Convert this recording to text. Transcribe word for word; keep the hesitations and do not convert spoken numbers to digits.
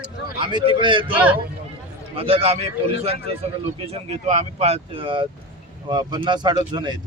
आम्ही तिकडे येतो मदत, आम्ही पोलिसांचं सगळं लोकेशन घेतो. आम्ही पाच अ, पन्नास साठच जण येतो.